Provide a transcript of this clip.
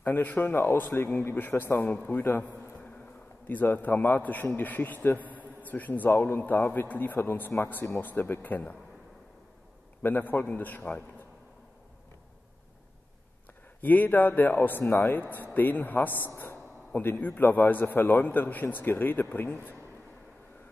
Eine schöne Auslegung, liebe Schwestern und Brüder, dieser dramatischen Geschichte zwischen Saul und David liefert uns Maximus der Bekenner, wenn er Folgendes schreibt: Jeder, der aus Neid den hasst und in übler Weise verleumderisch ins Gerede bringt,